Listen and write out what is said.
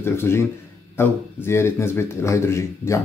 الأكسجين أو زيادة نسبة الهيدروجين. دي.